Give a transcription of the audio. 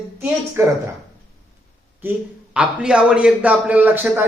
तेच करत राहा. की आपली आवड एकदा आपल्याला लक्षात आली.